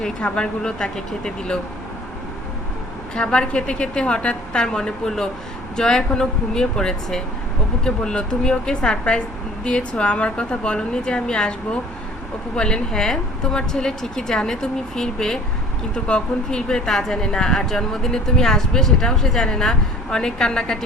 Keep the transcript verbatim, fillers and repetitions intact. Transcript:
সেই খাবারগুলো তাকে খেতে দিল। খাবার খেতে খেতে হঠাৎ তার মনে পড়ল জয় এখনও ঘুমিয়ে পড়েছে। অপুকে বলল, তুমি ওকে সারপ্রাইজ দিয়েছো, আমার কথা বলনি যে আমি আসবো? অপু বলেন, হ্যাঁ, তোমার ছেলে ঠিকই জানে তুমি ফিরবে, কিন্তু কখন ফিরবে তা জানে না, আর জন্মদিনে তুমি আসবে সেটাও সে জানে না। অনেক কান্নাকাটি।